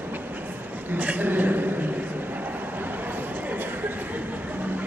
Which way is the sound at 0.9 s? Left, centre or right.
Right.